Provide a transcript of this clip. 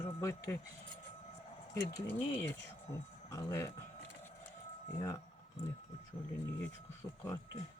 Робити під лінієчку, але я не хочу лінієчку шукати.